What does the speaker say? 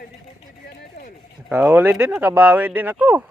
Nakahuli din, nakabawi din ako.